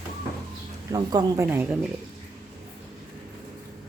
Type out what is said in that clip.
ลองกองไปไหนก็ไม่รู้